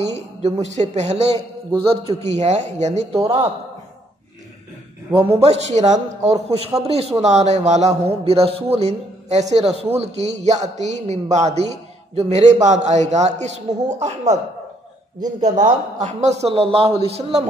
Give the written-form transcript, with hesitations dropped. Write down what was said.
जो मुझसे पहले गुजर चुकी है, यानी तौरात। व मुबश्शिरन, और खुशखबरी सुनाने वाला हूँ, बिरसूलिन, ऐसे रसूल की, याती मिन बादी, जो मेरे बाद आएगा, इस्मुहु अहमद, जिनका नाम अहमद सल्लल्लाहु अलैहि वसल्लम।